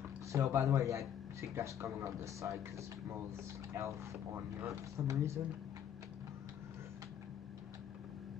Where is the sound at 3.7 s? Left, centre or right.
Right.